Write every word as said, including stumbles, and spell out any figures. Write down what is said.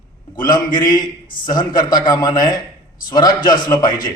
गुलामगिरी सहन करता कामा नये, स्वराज्य असलं पाहिजे.